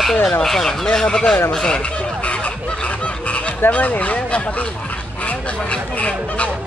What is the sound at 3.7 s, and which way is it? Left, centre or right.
Speech, left.